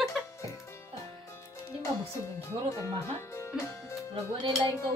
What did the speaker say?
Di mabusog ang hurot ang maha. Murag wala laing.